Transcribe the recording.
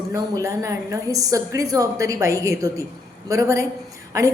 मुलांना आणणं, ही सगळी जबाबदारी बाई घेत होती, बरोबर आहे. आणि.